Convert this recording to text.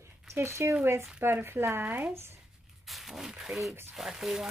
Tissue with butterflies. Oh, pretty sparkly one.